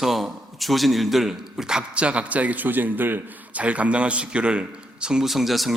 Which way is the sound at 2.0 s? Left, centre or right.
Right.